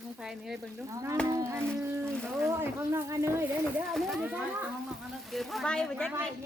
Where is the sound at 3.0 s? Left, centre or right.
Right.